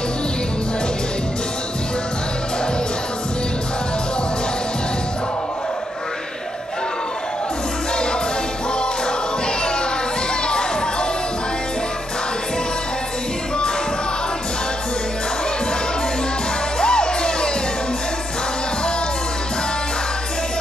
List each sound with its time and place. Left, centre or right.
16.8 s music: left